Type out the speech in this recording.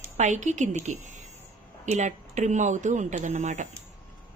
పైకి కిందికి ఇలా ట్రిమ్ అవుతూ ఉంటుంది అన్నమాట.